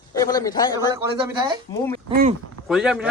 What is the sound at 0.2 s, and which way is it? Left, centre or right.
Speech, centre.